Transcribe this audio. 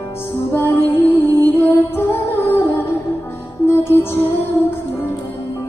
そばにいれたなら泣けちゃうくらい。